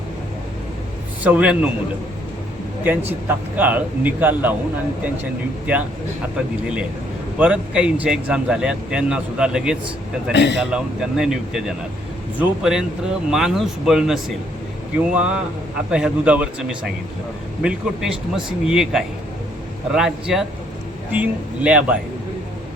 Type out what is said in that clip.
94 मुलं, त्यांची तात्काळ निकाल लावून आणि त्यांच्या नियुक्त्या आता दिलेल्या आहेत. परत काहींच्या एक्झाम झाल्या, त्यांनासुद्धा लगेच त्यांचा निकाल लावून त्यांना नियुक्त्या देणार. जोपर्यंत माणूस बळ नसेल किंवा आता ह्या दुधावरचं मी सांगितलं, मिल्को टेस्ट मशीन एक आहे, राज्यात तीन लॅब आहेत.